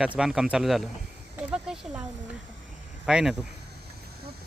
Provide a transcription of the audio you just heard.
त्याचं बांधकाम चालू झालं. हे बघ कसे लावले इथं. पाय ना तू.